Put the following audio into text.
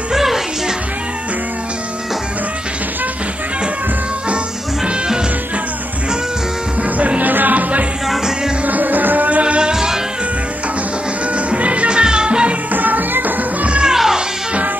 Doing now? Sitting around waiting on the end of the world. Sitting around waiting for the end of the world.